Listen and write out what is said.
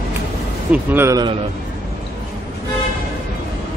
来来来来来。